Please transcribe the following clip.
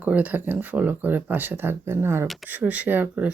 করে থাকেন ফলো করে পাশে থাকবেন, আর অবশ্যই শেয়ার করে।